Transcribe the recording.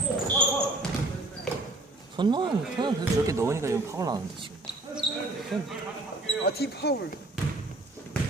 손 계속 저렇게 넣으니까 지금 파울 나는데 지금. 아, 팀 파울.